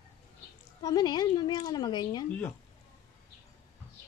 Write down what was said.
Tama na yan. Mamaya ka na maganyan. Yeah.